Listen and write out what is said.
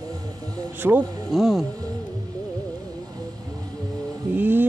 Slup. Ih.